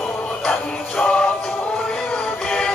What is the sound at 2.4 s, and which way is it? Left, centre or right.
Music, centre.